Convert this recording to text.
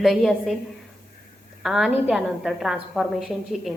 कुठलंही असेल आणि त्यानंतर ट्रान्सफॉर्मेशनची.